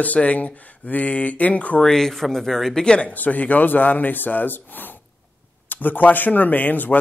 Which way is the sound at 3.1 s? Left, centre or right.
Left.